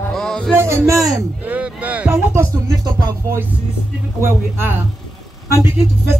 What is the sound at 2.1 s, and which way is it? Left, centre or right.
Music, right.